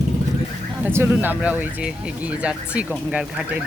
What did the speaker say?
তা চলুন আমরা ওই যে এগিয়ে যাচ্ছি গঙ্গার ঘাটের।